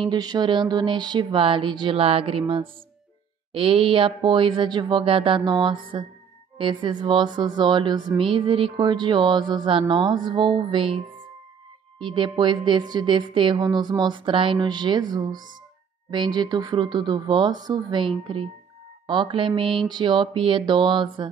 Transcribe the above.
E chorando neste vale de lágrimas. Eia, pois, advogada nossa, esses vossos olhos misericordiosos a nós volveis, e depois deste desterro nos mostrai-nos Jesus, bendito fruto do vosso ventre. Ó clemente, ó piedosa,